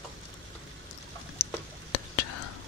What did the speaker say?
Ciao ciao.